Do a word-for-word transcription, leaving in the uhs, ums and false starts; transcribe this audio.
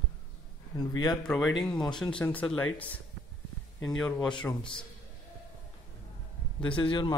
And we are providing motion sensor lights in your washrooms. This is your